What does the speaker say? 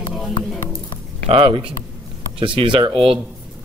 Oh, we can just use our old